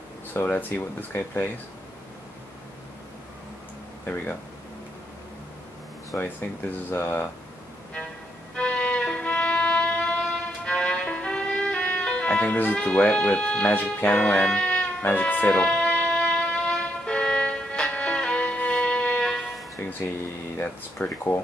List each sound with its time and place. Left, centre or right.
0.5 s speech: left
4.0 s speech: left
6.1 s speech: left
8.5 s music: centre
15.6 s music: centre
19.8 s speech: left